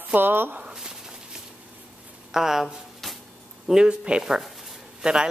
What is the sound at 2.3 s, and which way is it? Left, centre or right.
Speech, centre.